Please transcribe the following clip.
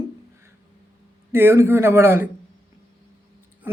దేవునికి వినబడాలి.